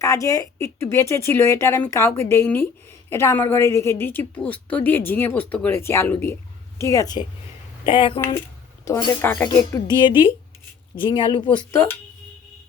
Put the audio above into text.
কাজে একটু বেঁচে ছিল, এটা আর আমি কাউকে দেইনি, এটা আমার ঘরে রেখে দিয়েছি। পোস্ত দিয়ে ঝিঙে পোস্ত করেছি আলু দিয়ে, ঠিক আছে। তাই এখন তোমাদের কাকাকে একটু দিয়ে দিই ঝিঙে আলু পোস্ত।